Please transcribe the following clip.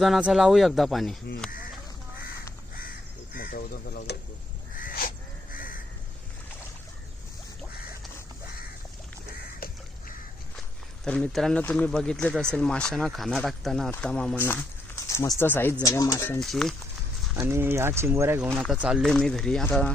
उदानाचा लावू एकदा पाणी. एक मोठा उदाहरण लावू शकतो. तर मित्रांनो, तुम्ही बघितलेच असेल माशांना खाना टाकताना आता मामांना मस्त साईज झाल्या माशांची. आणि ह्या चिंबोऱ्या घेऊन आता चाललोय मी घरी आता.